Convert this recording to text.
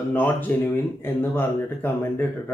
Not genuine എന്ന് പറഞ്ഞിട്ട് comment ഇട്ടിട്ട്.